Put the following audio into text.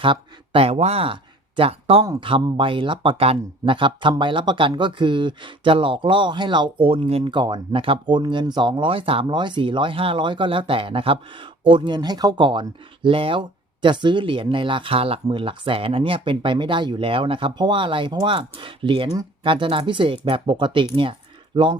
ครับ แต่ว่าจะต้องทำใบรับประกันนะครับทำใบรับประกันก็คือจะหลอกล่อให้เราโอนเงินก่อนนะครับ โอนเงิน 200 300 400 500 ก็แล้วแต่นะครับ โอนเงินให้เขาก่อน แล้วจะซื้อเหรียญในราคาหลักหมื่นหลักแสน อันเนี้ยเป็นไปไม่ได้อยู่แล้วนะครับ เพราะว่าอะไร เพราะว่าเหรียญกาญจนาภิเษกแบบปกติเนี่ยลอง